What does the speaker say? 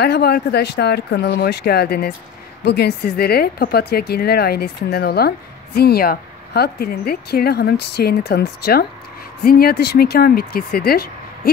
Merhaba arkadaşlar, kanalıma hoş geldiniz. Bugün sizlere papatyagiller ailesinden olan Zinya, halk dilinde kirli hanım çiçeğini tanıtacağım. Zinya dış mekan bitkisidir.